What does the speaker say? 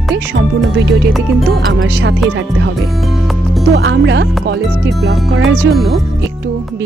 সম্পূর্ণ ভিডিওটিতে কিন্তু আমার সাথেই থাকতে হবে। তো আমরা কলেজটির ব্লগ করার জন্য একটু।